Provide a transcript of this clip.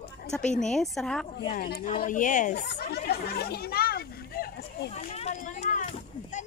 Sa Pinis, rak. Yan. Oh, yes.